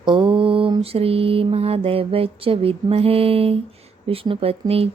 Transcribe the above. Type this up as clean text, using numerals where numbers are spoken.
ॐ श्री महादेवैश्च विद्महे विष्णुपत्नी.